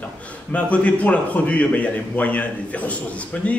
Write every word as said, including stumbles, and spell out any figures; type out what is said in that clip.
Mais à côté, pour la produire, ben, il y a les moyens, des, des ressources disponibles.